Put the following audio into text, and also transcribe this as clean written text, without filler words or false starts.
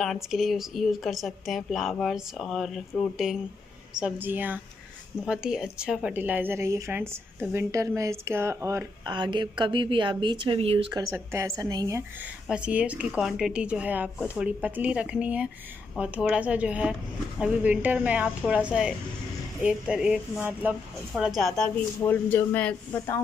Plants के लिए use कर सकते हैं, फ्लावर्स और फ्रूटिंग, सब्जियां। बहुत ही अच्छा फर्टिलाइज़र है ये फ्रेंड्स। तो विंटर में इसका और आगे कभी भी आप बीच में भी यूज़ कर सकते हैं, ऐसा नहीं है। बस ये इसकी क्वांटिटी जो है आपको थोड़ी पतली रखनी है और थोड़ा सा जो है अभी विंटर में आप थोड़ा सा एक मतलब थोड़ा ज़्यादा भी घोल जो मैं बताऊँ।